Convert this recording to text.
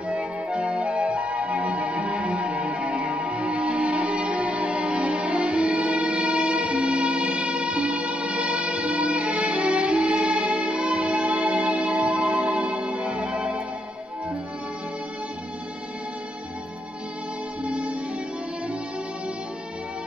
(no speech)